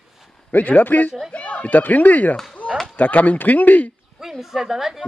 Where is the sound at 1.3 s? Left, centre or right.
Left.